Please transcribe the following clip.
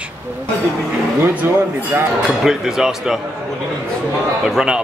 Complete disaster. They've run out of